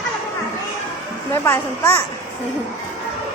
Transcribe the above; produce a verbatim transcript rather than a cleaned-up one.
บ๊ายบายซันต้า